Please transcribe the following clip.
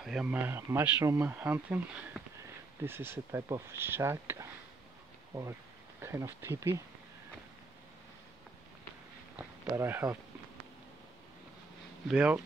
I am mushroom hunting. This is a type of shack or kind of teepee that I have built.